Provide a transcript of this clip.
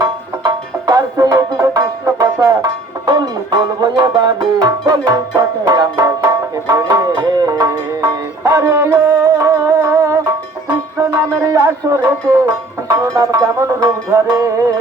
তার সেই দুটো কৃষ্ণ কথা বলি বলবো এবারে, বলি কথা আমরা ভরে। আরে ও কৃষ্ণ নামের আসরেতে কৃষ্ণ নাম কেমন রূপ ধরে।